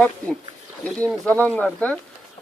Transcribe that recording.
Abdin dediğimiz alanlarda.